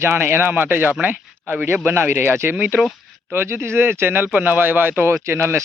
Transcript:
જાણે એના માટે જ આપણે આ વિડીયો બનાવી રહ્યા છીએ મિત્રો. તો હજુ ચેનલ પર નવા આવ્યા હોય તો ચેનલને